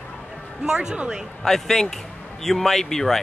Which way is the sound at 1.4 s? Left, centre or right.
Centre.